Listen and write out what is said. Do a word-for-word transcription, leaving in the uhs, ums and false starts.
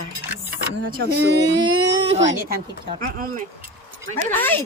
เขาชอบซูม อ๋ออันนี้ทำคลิป short เอาเอาไหม ไม่เป็นไร